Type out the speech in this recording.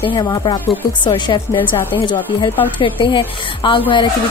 हैं। वहाँ पर आपको कुक्स और शेफ़ मिल जाते हैं जो आपकी हेल्प आउट करते हैं। आग वगैरह की भी।